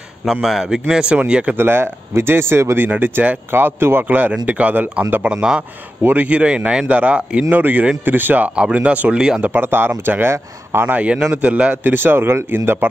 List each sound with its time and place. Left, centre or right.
0.2 s a man's voice: centre
1.0 s speech: centre
1.5 s speech: right
6.0 s speech: right
9.1 s a man's voice: centre
9.4 s speech: right
11.0 s a man's voice: centre
11.7 s speech: right